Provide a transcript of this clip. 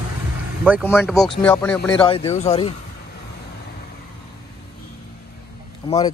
भाई comment box में अपनी अपनी राय दो सारी। हमारे।